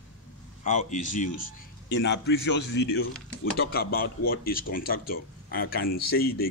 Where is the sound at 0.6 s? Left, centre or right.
Left.